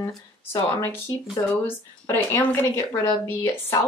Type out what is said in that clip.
So I'm going to keep those, but I am going to get rid of the